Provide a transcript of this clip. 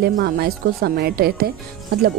मामा इसको समेट रहे थे, मतलब।